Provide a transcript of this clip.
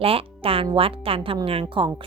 และการวัดการทำงานของเค